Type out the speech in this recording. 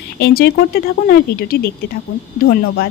Enjoy করতে থাকুন আর ভিডিওটি দেখতে থাকুন। ধন্যবাদ।